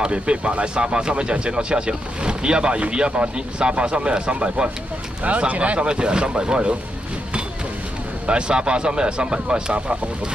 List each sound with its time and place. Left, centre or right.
0.0 s speech: right
8.3 s speech: right